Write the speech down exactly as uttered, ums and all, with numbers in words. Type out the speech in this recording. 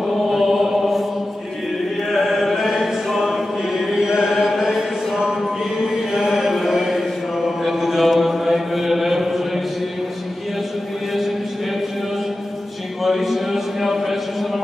Κύριε ελέησον, Κύριε ελέησον, Κύριε ελέησον. Ετιδεόμεθα υπερελέους ζωής, ειρήνης, υγείας, σωτηρίας, επισκέψεως, συγχωρήσεως και αφέσεως.